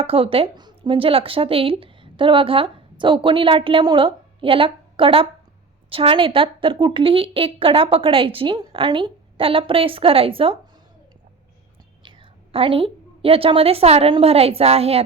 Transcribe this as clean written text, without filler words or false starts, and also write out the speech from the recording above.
दाखवते म्हणजे लक्षात येईल. तर बघा, चौकोनी लाटल्यामुळं याला कडा छान येतात. तर कुठलीही एक कडा पकडायची आणि त्याला प्रेस करायचं आणि याच्यामध्ये सारण भरायचं आहे.